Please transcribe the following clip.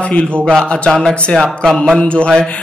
Feel होगा, अचानक से आपका मन जो है।